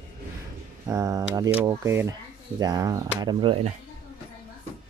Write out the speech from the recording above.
Radio ok này, giá 250 này.